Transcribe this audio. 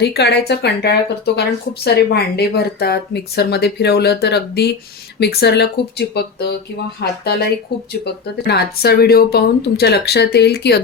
काढायचा कंटाळा करतो, कारण खूप सारे भांडे भरतात. मिक्सरमध्ये फिरवलं तर अगदी मिक्सरला खूप चिपकतं किंवा हातालाही खूप चिपकतं. पण आजचा व्हिडिओ पाहून तुमच्या लक्षात येईल की.